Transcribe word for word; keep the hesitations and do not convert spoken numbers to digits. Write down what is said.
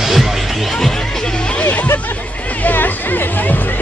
If I get